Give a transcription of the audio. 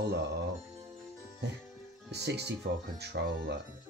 The 64 controller.